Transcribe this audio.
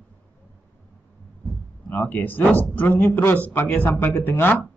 Okey, terus pakai sampai ke tengah.